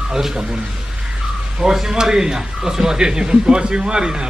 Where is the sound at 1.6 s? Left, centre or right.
Centre.